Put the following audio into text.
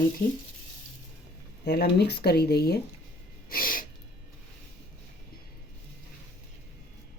અહીંથી પહેલાં મિક્સ કરી દઈએ.